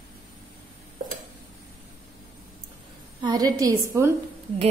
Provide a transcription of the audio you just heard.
അര ടീസ്പൂൺ.